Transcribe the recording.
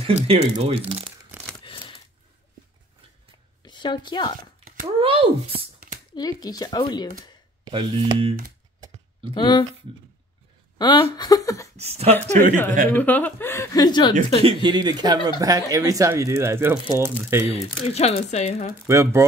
Hearing noises. So cute. Gross! Look, it's an olive. Olive. Huh? Huh? Stop doing that. You keep hitting the camera back every time you do that. It's gonna fall off the table. You're trying to say, huh? We're broke.